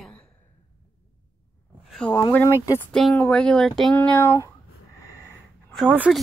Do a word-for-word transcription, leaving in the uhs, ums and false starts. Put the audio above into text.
So I'm gonna make this thing a regular thing now. Sorry for the